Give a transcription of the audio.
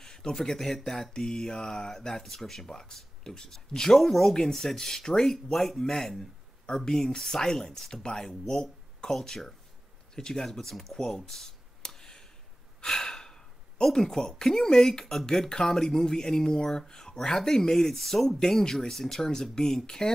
Don't forget to hit that description box. Deuces. Joe Rogan said straight white men are being silenced by woke culture. Hit you guys with some quotes. Open quote. Can you make a good comedy movie anymore? Or have they made it so dangerous in terms of being